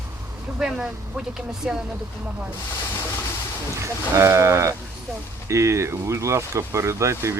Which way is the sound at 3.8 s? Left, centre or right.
Right.